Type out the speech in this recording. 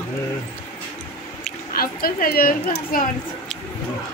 ଆପେ ସାଜିବାକୁ ହସ ମାରୁଛି।